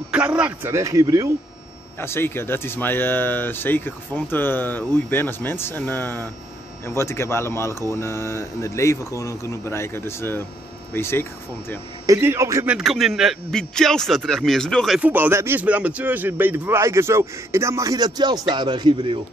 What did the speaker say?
Karakter, hè, Gibril? Ja, zeker. Dat is mij zeker gevormd hoe ik ben als mens. En wat ik heb allemaal gewoon in het leven gewoon kunnen bereiken. Dus ben je zeker gevormd, ja. En dit, op een gegeven moment komt in bij Telstar terecht meer. Ze doen geen voetbal. Nee, eerst met amateurs, in Beterwijk en zo. En dan mag je dat Telstar, Gibril.